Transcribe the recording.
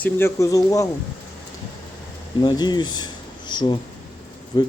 Всім дякую за увагу. Надіюсь, що ви.